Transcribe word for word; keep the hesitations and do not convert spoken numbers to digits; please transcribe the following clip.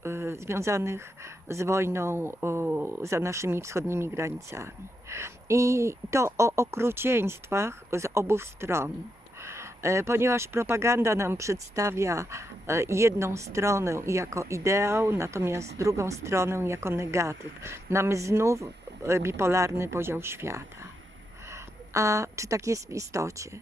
związanych z wojną za naszymi wschodnimi granicami. I to o okrucieństwach z obu stron, ponieważ propaganda nam przedstawia jedną stronę jako ideał, natomiast drugą stronę jako negatyw. Mamy znów bipolarny podział świata. A czy tak jest w istocie?